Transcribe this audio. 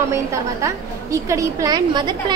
అయిన తర్వాత ఇక్కడ ఈ plant mother plant.